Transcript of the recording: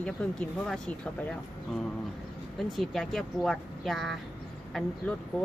อย่าเพิ่งกินเพราะว่าฉีดเข้าไปแล้ว อืม เพิ่นฉีดยาแก้ปวดยาอันลดกรด